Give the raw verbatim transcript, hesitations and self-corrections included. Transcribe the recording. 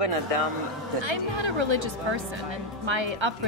I'm not a religious person, and my upbringing.